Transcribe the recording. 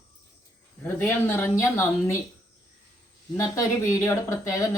ഹൃദയം നിറഞ്ഞ നന്ദി. ഇന്നത്തെ ഒരു വീഡിയോയുടെ പ്രത്യേകത.